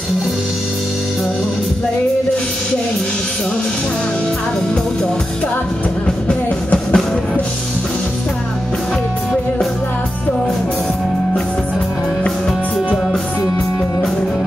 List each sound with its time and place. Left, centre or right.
6.2 s music: left